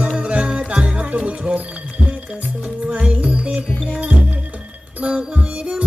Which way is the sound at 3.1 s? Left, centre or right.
Right.